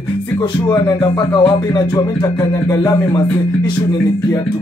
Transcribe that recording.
Siko sure naenda mpaka wapi, najua mi nitakanyaga lami mazee. Issue ni kiatu.